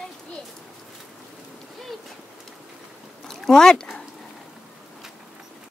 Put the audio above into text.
What?